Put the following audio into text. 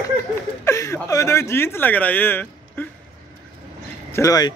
अबे तो जीन्स लग रहा है ये। चलो भाई।